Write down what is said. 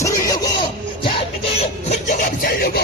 털으려고 대한민국 흔적 없애려고.